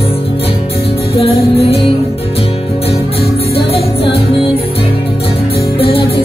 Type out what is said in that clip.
Got me. Sudden darkness, but I.